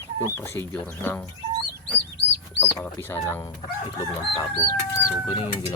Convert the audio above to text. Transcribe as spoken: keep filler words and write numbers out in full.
Yung procedure ng pagpapapisa ng itlog ng pabo. So ganun yung ginawa.